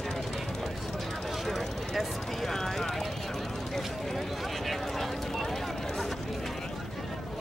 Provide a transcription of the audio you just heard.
Sure. SPI.